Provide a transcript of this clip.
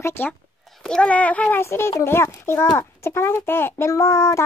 할게요. 이거는 활활 시리즈인데요. 이거 재판하실 때 멤버당.